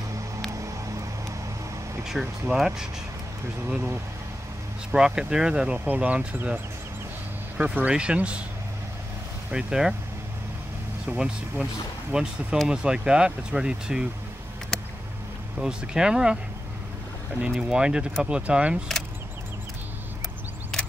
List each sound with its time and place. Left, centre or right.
2.0 s speech: centre
3.6 s speech: centre
4.9 s speech: centre
9.5 s speech: centre
11.1 s speech: centre
15.6 s speech: centre
17.4 s speech: centre
20.7 s a sound: centre